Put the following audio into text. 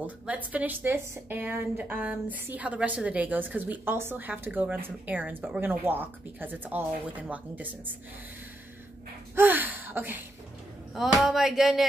Let's finish this and see how the rest of the day goes, because we also have to go run some errands, but we're gonna walk because it's all within walking distance. Okay. Oh my goodness.